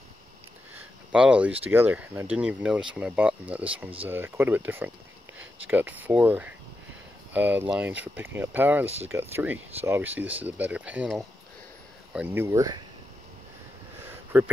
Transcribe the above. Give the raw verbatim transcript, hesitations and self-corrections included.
I bought all these together, and I didn't even notice when I bought them that this one's uh, quite a bit different. It's got four uh, lines for picking up power. This has got three, so obviously this is a better panel, or newer.